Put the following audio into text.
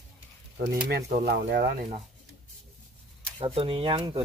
ໂຕນີ້ແມ່ນໂຕເລົາແລ້ວແລ້ວນີ້ເນາະ. ແລ້ວໂຕນີ້ຍັງ ໂຕ